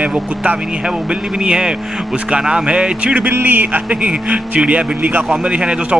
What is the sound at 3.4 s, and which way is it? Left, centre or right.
Speech, right.